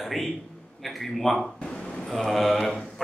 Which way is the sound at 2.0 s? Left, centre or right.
Centre.